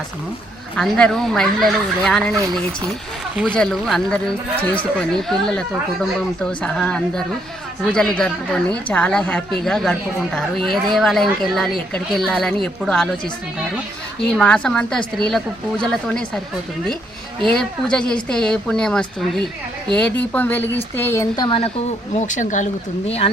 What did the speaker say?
మాసము అందరూ మహిళలు ఉదయాన్నే లేచి పూజలు అందరూ చేసుకొని పిల్లలతో కుటుంబంతో సహా అందరూ పూజలు జరుపుకొని చాలా హ్యాపీగా గడుపుకుంటారు. ఏ దేవాలయంకి వెళ్ళాలి, ఎక్కడికి వెళ్ళాలని ఎప్పుడు ఆలోచిస్తుంటారు. ఈ మాసం అంతా స్త్రీలకు పూజలతోనే సరిపోతుంది. ఏ పూజ చేస్తే ఏ పుణ్యం వస్తుంది, ఏ దీపం వెలిగిస్తే ఎంత మనకు మోక్షం కలుగుతుంది.